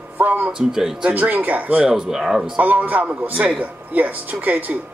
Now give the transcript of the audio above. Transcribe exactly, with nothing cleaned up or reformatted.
From two K two. The Dreamcast. Well, that was with Iverson. A long time ago. Yeah. Sega. Yes, two K two.